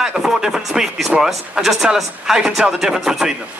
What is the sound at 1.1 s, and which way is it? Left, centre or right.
Speech, centre.